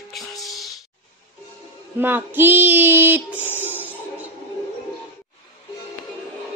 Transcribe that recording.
Makits.